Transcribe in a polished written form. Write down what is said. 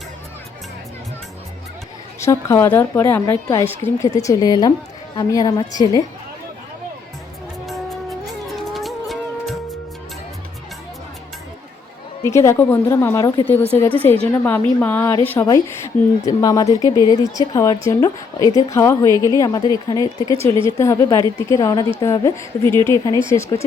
সব খাওয়া দাওয়ার পরে আমরা একটু আইসক্রিম খেতে চলে এলাম, আমি আর আমার ছেলে। এদিকে দেখো বন্ধুরা, মামারাও খেতে বসে গেছে, সেই জন্য মামি মা আরে সবাই মামাদেরকে বেড়ে দিচ্ছে খাওয়ার জন্য। এদের খাওয়া হয়ে গেলেই আমাদের এখানে থেকে চলে যেতে হবে, বাড়ির দিকে রওনা দিতে হবে। তো ভিডিওটি এখানেই শেষ করছি।